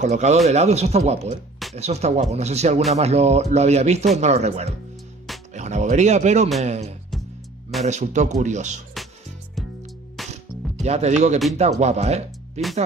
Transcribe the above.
Colocado de lado, eso está guapo, ¿eh? Eso está guapo. No sé si alguna más lo había visto, no lo recuerdo. Es una bobería, pero me resultó curioso. Ya te digo que pinta guapa, ¿eh? Pinta